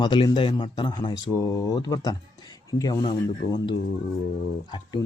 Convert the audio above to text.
ಮೊದಲಿಂದ ಏನು ಮಾಡ್ತಾನೆ, ಹಣ ಇಸ್ಕೋತ ಬರ್ತಾನೆ. ಹೀಗೆ ಅವನ ಒಂದು ಒಂದು ಆ್ಯಕ್ಟಿವ್.